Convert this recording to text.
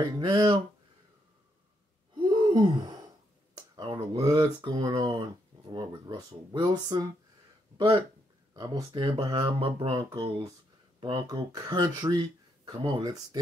Right now, whew, I don't know what's going on with Russell Wilson, but I'm going to stand behind my Broncos. Bronco country. Come on, let's stand.